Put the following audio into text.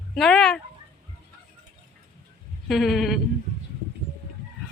Nora.